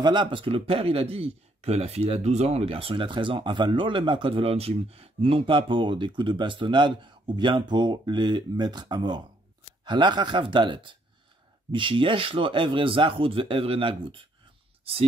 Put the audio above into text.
Voilà, parce que le père, il a dit que la fille a 12 ans, le garçon il a 13 ans. Non pas pour des coups de bastonnade ou bien pour les mettre à mort. Halacha Chaf Dalet. Mishiyesh lo evre zachut ve'evre nagut. Si